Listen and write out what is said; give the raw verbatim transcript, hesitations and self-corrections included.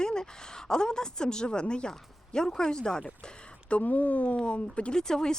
Але вона з цим живе, не я. Я рухаюсь далі. Тому поділіться ви.